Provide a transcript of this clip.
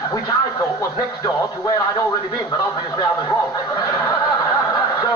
Which I thought was next door to where I'd already been, but obviously I was wrong. So